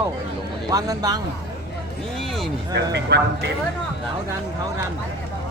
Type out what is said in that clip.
ลงมานี่ วางกันบัง นี่ ยังมีควันติด เขาดันเขาดัน